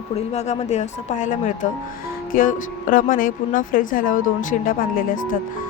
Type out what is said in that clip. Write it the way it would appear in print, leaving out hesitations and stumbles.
पुढील भागामध्ये असं पाहायला मिळतं की रमाने पुन्हा फ्रेश झाल्यावर दोन शेंड्या बांधलेल्या असतात.